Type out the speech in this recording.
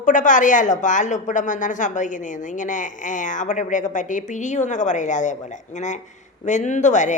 ഉപ്പിടുമ്പോൾ അറിയാമല്ലോ, പാലിൽ ഉപ്പിടുമ്പോൾ എന്താണ് സംഭവിക്കുന്നതെന്ന്. ഇങ്ങനെ അവിടെ ഇവിടെയൊക്കെ പറ്റി പിരിയുമെന്നൊക്കെ പറയില്ലേ, അതേപോലെ ഇങ്ങനെ വെന്ത് വരെ.